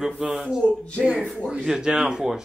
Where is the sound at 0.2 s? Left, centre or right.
Centre.